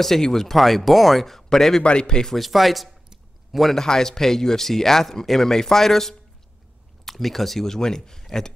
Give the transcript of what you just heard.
Say he was probably boring, but everybody paid for his fights. One of the highest paid UFC MMA fighters because he was winning. At the